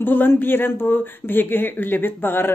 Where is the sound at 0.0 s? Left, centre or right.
Left.